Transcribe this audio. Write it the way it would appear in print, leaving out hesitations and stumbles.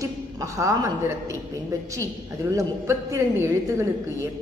மகா மந்திரத்தை பின்பற்றி அதிலுள்ள 32 எழுத்துகளுக்கு.